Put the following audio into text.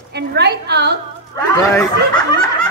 And right out. Right.